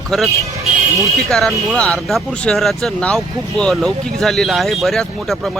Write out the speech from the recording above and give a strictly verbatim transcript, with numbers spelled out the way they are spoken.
खरंच मूर्तिकारांमुळं अर्धापूर शहराचं नाव खूप अ, लौकिक झालेलं आहे. बऱ्याच मोठ्या प्रमाणात.